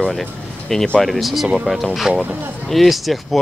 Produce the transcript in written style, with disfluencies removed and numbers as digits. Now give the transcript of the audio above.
И не парились особо по этому поводу. И с тех пор.